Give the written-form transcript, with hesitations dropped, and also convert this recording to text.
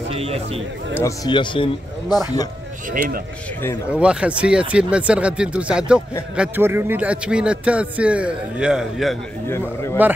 سي ياسين. السي ياسين. مرحبا. شحيمه. شحيمه. واخا سي ياسين مازال غادي ندوز عنده، غتوروني الاثمنه تاع يا نوريو. مرحبا.